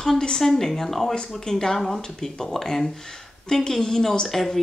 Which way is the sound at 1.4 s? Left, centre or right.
Centre.